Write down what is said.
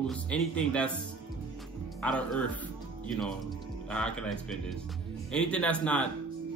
Anything that's out of earth, you know, how can I explain this? Anything that's not